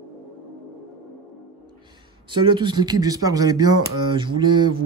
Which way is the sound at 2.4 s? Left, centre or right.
Centre.